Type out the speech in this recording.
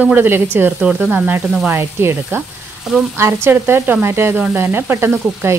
അതും കൂടെ ഇതിലേക്ക് ചേർത്ത് കൊടുത്ത് നന്നായിട്ടൊന്ന് വഴറ്റിയെടുക്കുക. അപ്പം അരച്ചെടുത്ത ടൊമാറ്റോ ആയതുകൊണ്ട് തന്നെ പെട്ടെന്ന് കുക്കായി.